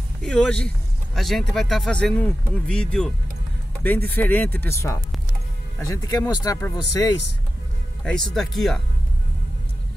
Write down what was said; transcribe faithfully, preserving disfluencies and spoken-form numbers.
E hoje a gente vai estar fazendo um, um vídeo bem diferente, pessoal. A gente quer mostrar para vocês, é isso daqui, ó.